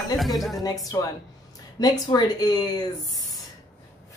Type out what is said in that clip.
Let's go to the next one. Next word is